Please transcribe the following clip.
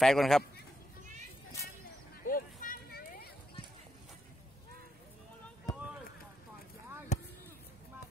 ปก่อนครับ